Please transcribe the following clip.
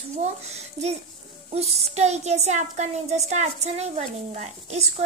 वो उस तरीके से आपका नेदर स्टार अच्छा नहीं बनेगा। इसको।